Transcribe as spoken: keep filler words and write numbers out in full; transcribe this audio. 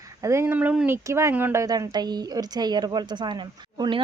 അത് കഴിഞ്ഞ് നമ്മൾ ഉണ്ണിക്ക് വാങ്ങിക്കൊണ്ടുപോയതാണ് കേട്ടോ ഈ ഒരു ചെയർ പോലത്തെ സാധനം. ഉണ്ണി.